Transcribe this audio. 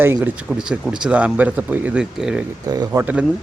കുടിച്ചത് അമ്പലത്തിൽ പോയി, ഇത് ഹോട്ടലിൽ നിന്ന്.